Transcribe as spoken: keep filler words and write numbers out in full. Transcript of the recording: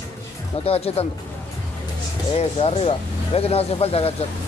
No te agaches tanto. Eso, arriba. Ves que no hace falta agachar.